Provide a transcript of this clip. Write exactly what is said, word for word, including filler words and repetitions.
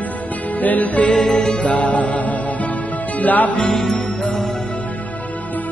Él te da la vida.